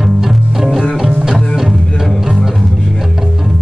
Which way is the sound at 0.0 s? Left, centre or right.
Centre.